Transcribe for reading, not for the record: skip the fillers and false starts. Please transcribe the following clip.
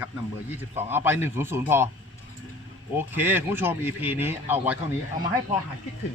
ครับ number 22 เอาไป 100 พอ โอเค คุณผู้ชม EP นี้เอาไว้เท่านี้ เอามาให้พอหายคิดถึง